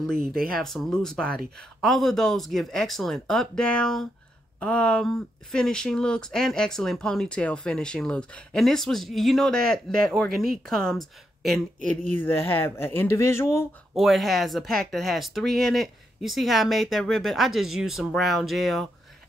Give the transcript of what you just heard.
Leave. They have some loose body. All of those give excellent up down finishing looks and excellent ponytail finishing looks. And this was, you know, that Organique comes and it either have an individual or it has a pack that has three in it. You see how I made that ribbon? I just used some brown gel.